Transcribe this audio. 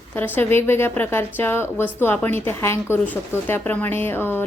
तर अशा वेगवेगळ्या प्रकारच्या वस्तू आपण इथे हँग करू शकतो. त्याप्रमाणे.